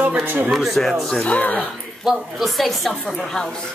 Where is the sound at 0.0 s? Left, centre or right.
Right.